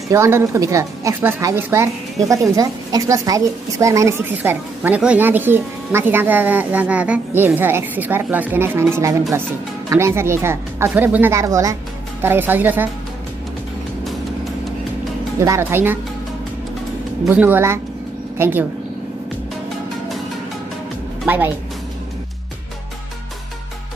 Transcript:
यो under रुटको भित्र x plus 5 square, यो कति हुन्छ? X plus 5 square minus 6 square भनेको यहाँदेखि माथि जाँदा जाँदा जाँदा यही हुन्छ, x square plus 10x minus 11 plus c। हाम्रो एन्सर यही छ। अब थोरै बुझ्न गाह्रो भयो होला, तर यो सजिलो छ, यो गाह्रो छैन, बुझ्नुभयो होला। Thank you, bye bye.